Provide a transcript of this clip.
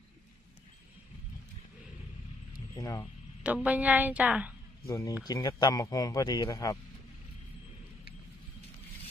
พี่น้อง ตัวบ่ใหญ่จ้ะ รุ่นนี้กินกับตำบักฮงพอดีเลยครับ